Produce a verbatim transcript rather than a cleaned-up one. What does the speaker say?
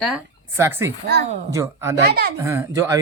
સાક્ષી, જો આ દાદી, હા, જો આવી.